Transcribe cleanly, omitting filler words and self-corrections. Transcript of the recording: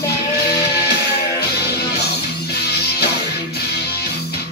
(no speech)